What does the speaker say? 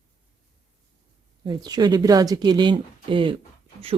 Evet, şöyle birazcık yeleğin şu